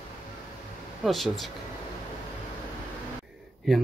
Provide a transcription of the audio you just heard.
Açılacek.